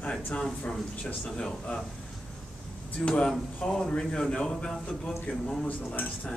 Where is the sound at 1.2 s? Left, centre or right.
Centre.